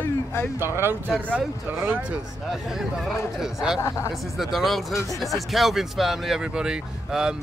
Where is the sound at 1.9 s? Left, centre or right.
Centre.